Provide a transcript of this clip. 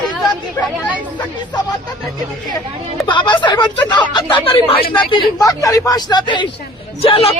जाती भेद नाही, सगळी समानता त्यांनी दिली आहे. बाबासाहेबांचं नाव आता तरी भाषणात येईल, मग तरी भाषणात येईल. ज्या.